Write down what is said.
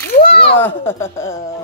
Wow!